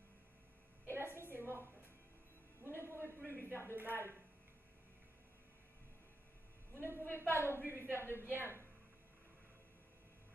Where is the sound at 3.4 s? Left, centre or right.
Right.